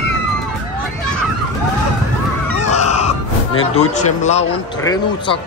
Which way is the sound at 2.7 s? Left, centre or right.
Centre.